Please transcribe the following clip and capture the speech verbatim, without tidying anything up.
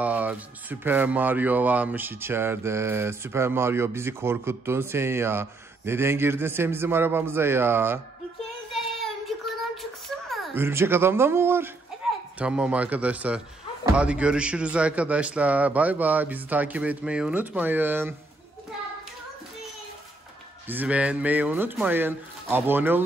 Süper Mario varmış içeride. Süper Mario, bizi korkuttun sen ya. Neden girdin sen bizim arabamıza ya? Bir kere de örümcek adam çıksın mı? Örümcek adam da mı var? Evet. Tamam arkadaşlar. Hadi görüşürüz arkadaşlar. Bay bay. Bizi takip etmeyi unutmayın. Bizi beğenmeyi unutmayın. Abone olun.